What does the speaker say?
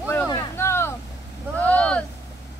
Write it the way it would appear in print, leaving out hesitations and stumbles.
1, 2.